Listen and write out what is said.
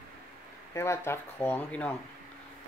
แพรวาจัดของพี่น้อง